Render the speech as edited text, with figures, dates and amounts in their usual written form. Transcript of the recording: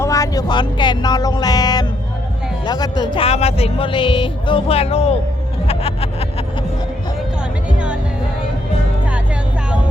มื่อวานอยู่ขอนแก่นนอนโรงแรม แล้วก็ตื่นเช้ามาสิงห์บุรีสู้เพื่อลูก ก่อนไม่ได้นอนเลยฉะเชิงเทรา